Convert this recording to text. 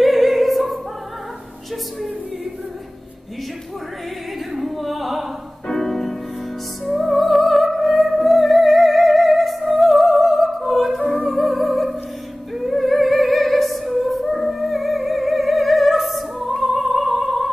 Enfin, je suis libre et je pourrai de moi. Supprimer son côté et souffrir sans.